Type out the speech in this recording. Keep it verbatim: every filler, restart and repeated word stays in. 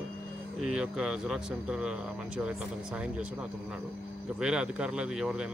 ఈ యొక్క xerox centre మనిషి ఎవరైతే అతనికి సాయం చేశాడో అతను ఉన్నాడు. ఇంకా వేరే అధికారులు అది ఎవరిదైనా.